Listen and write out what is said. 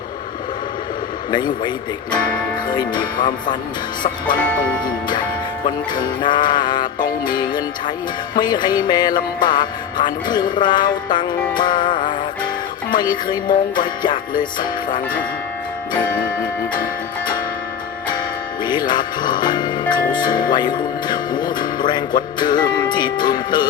ในวัยเด็กเคยมีความฝัน สักวันต้องยิ่งใหญ่ วันข้างหน้าต้องมีเงินใช้ ไม่ให้แม่ลำบาก ผ่านเรื่องราวตั้งมาก ไม่เคยมองว่ายากเลยสักครั้ง หนึ่ง เวลาผ่านเข้าสู่วัยรุ่น หัวรุนแรงกว่าเดิมที่เพิ่มเติม